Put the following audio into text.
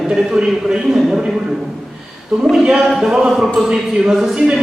На території України не врегульовано. Тому я давала пропозицію на засіданні.